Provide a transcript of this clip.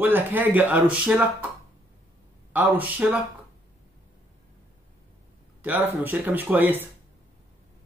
لك هاجي ارش لك، ارش لك، تعرف ان الشركة مش كويسة.